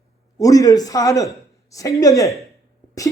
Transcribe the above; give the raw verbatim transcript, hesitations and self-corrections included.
우리를 사하는 생명의.